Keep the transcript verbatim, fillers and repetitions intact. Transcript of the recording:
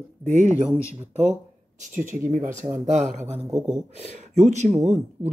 내일 영 시부터 지체 책임이 발생한다라고 하는 거고, 요 지문 우리.